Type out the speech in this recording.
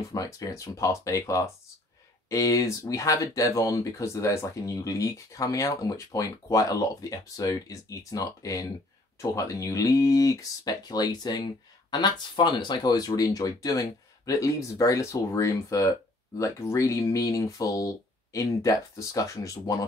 From my experience from past Beyclasts, is we have a dev on because there's like a new league coming out, in which point quite a lot of the episode is eaten up in talk about the new league, speculating, and that's fun, and it's like I always really enjoy doing, but it leaves very little room for like really meaningful, in-depth discussion, just one or